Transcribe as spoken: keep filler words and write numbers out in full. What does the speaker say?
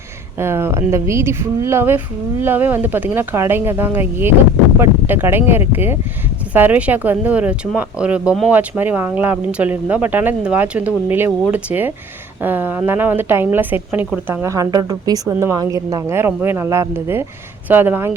அந்த வீதி ஃபுல்லாகவே ஃபுல்லாகவே வந்து பார்த்திங்கன்னா கடைங்க தாங்க, ஏகப்பட்ட கடைங்க இருக்குது. ஸோ சர்வேஷாவுக்கு வந்து ஒரு சும்மா ஒரு பொம்மை வாட்ச் மாதிரி வாங்கலாம் அப்படின்னு சொல்லியிருந்தோம். பட் ஆனால் இந்த வாட்ச் வந்து உண்மையிலே ஓடுச்சு. அந்த அண்ணா வந்து டைம்லாம் செட் பண்ணி கொடுத்தாங்க. ஹண்ட்ரட் ருபீஸ்க்கு வந்து வாங்கியிருந்தாங்க. ரொம்பவே நல்லா இருந்தது. ஸோ அதை வாங்கி.